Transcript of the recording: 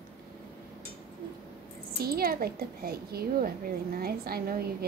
See, I like to pet you. I'm really nice. I know you get.